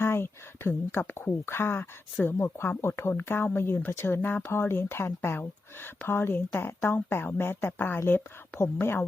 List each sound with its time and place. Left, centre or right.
0.0 s speech: left